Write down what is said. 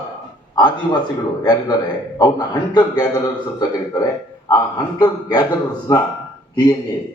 ಆದಿವಾಸಿಗಳು ಯಾರಿದ್ದಾರೆ, ಅವ್ರನ್ನ ಹಂಟರ್ ಗ್ಯಾದರರ್ಸ್ ಅಂತ ಕರೀತಾರೆ. ಆ ಹಂಟರ್ ಗ್ಯಾದರರ್ಸ್ನ DNA.